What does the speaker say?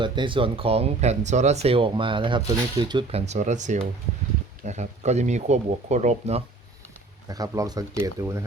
ในส่วนของแผ่นโซลาร์เซลล์ออกมานะครับ ตัวนี้คือชุดแผ่นโซลาร์เซลล์ นะครับ ก็จะมีขั้วบวกขั้วลบเนาะ นะครับ ลองสังเกตดูนะ